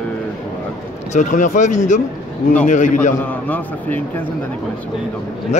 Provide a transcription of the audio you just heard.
C'est votre première fois à Vinidom? Ou vous venez régulièrement? Non, ça fait une quinzaine d'années qu'on est sur Vinidom.